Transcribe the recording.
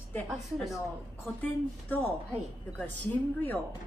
して、古典と、それから新舞踊。